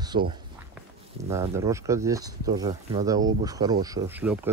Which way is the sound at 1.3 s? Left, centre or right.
Centre.